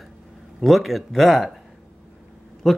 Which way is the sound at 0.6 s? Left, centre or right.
Centre.